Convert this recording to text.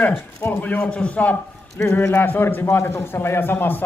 Polkujuoksussa lyhyellä shortsivaatetuksella ja samassa.